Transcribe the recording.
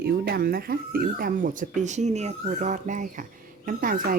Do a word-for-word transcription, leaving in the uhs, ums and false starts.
อิ๊วดำนะคะซีอิ๊วดำหมดสปีชีส์เนี่ยตัวรอดได้ค่ะ น้ำตาลทราย